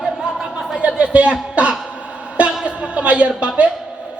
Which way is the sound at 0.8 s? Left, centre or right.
Right.